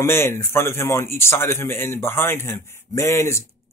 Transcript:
Man in front of him, on each side of him, and behind him. Man is.